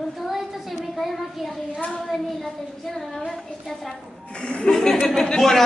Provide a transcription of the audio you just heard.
Con todo esto se me cae el maquillaje y ahora va a venir la televisión a grabar este atraco. Bueno.